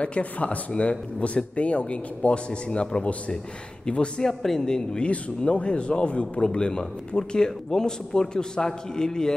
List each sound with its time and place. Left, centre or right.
0.0 s speech: left
4.2 s a man's voice: centre
5.0 s speech: left
6.4 s a man's voice: left